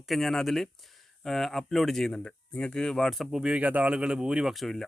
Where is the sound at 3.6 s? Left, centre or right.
Right.